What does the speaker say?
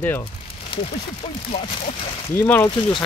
돼요. 50포인트 많아. 25,000 주고.